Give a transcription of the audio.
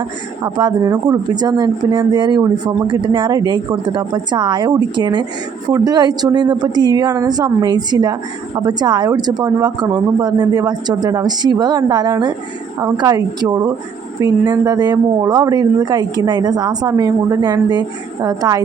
അപ്പോൾ അതിനെ കുളിപ്പിച്ച് തന്നിട്ട് പിന്നെ എന്ത് ചെയ്യുക, യൂണിഫോമൊക്കെ ഇട്ട് ഞാൻ റെഡിയാക്കി കൊടുത്തിട്ട്. അപ്പോൾ ചായ കുടിക്കുകയാണ്. ഫുഡ് കഴിച്ചുകൊണ്ടിരുന്നപ്പോൾ TV കാണാൻ സമ്മതിച്ചില്ല. അപ്പോൾ ചായ കുടിച്ചപ്പോൾ അവന് വെക്കണമെന്നും പറഞ്ഞ് എന്ത് ചെയ്യുക, വച്ചു കൊടുത്തിട്ട്. അവൻ ശിവ കണ്ടാലാണ് അവൻ കഴിക്കുകയുള്ളൂ. പിന്നെന്താ, അതേ മോളും അവിടെ ഇരുന്ന് കഴിക്കുന്നുണ്ട്. അതിന്റെ ആ സമയം കൊണ്ട് ഞാൻ എന്തേ താഴെ.